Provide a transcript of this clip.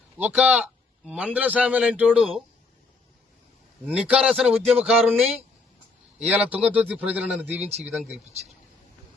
ఒక మందుల సామెలంటోడు నికారసన ఉద్యమకారుణ్ణి ఇవాళ తుంగతుర్తి ప్రజలు నన్ను దీవించి ఈ విధంగా గెలిపించారు.